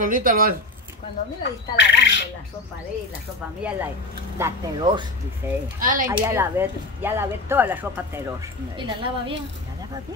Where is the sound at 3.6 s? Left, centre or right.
Centre.